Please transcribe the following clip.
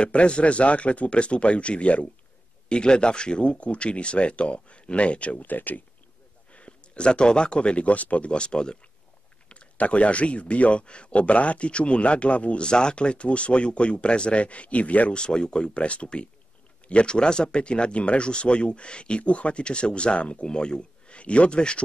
Prezre zakletvu prestupajući vjeru i gledavši ruku čini sve to, neće uteći. Zato ovako veli Gospod, Gospod. Tako ja živ bio, obratit ću mu na glavu zakletvu svoju koju prezre i vjeru svoju koju prestupi. Jer ću razapeti nad njim mrežu svoju i uhvatit će se u zamku moju i odvešću.